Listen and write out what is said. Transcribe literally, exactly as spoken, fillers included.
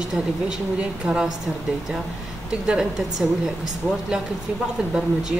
Digital elevation model ك raster data، تقدر انت تسوي لها export، لكن في بعض البرمجيات.